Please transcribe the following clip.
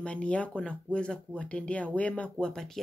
Imani yako na kuweza kuwatendea wema, kuwapatia.